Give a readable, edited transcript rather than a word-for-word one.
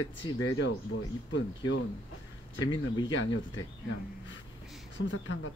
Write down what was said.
재치, 매력, 뭐 이쁜, 귀여운, 재밌는 뭐 이게 아니어도 돼. 그냥 솜사탕.